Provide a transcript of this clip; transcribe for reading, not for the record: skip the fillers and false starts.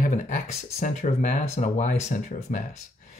Have an X center of mass and a Y center of mass.